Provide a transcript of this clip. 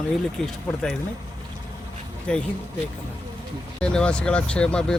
ಹೇಳಲಿಕ್ಕೆ ಇಷ್ಟಪಡ್ತಾ ಇದ್ದೀನಿ. ಜೈ ಹಿಂದ್, ಜೈ ಕರ್ನಾಟಕ. ನಿವಾಸಿಗಳ ಕ್ಷೇಮ.